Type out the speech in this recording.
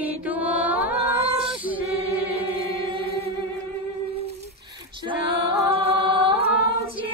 多时，照。